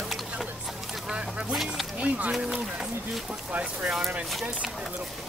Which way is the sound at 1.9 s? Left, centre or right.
Right.